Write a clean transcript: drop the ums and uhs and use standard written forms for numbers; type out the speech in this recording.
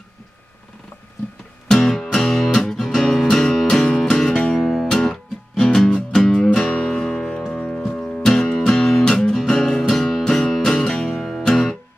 (no speech)